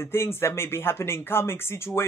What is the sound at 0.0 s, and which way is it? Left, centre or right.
Speech, left.